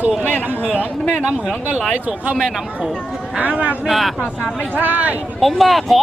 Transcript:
สู่แม่น้ำเหือง แม่น้ำเหืองก็ไหลสู่เข้าแม่น้ำโขง หาว่าแม่น้ำป่าสักไม่ใช่ ผมว่าขอ